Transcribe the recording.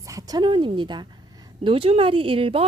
4,000원입니다. 노주마리 1번.